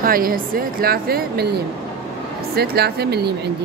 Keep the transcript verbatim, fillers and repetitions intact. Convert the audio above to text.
هاي هسه ثلاثة مليم، هسه ثلاثة مليم عندي.